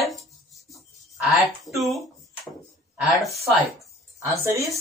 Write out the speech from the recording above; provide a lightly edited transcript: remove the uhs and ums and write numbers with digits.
Add 2, add 5. Answer is.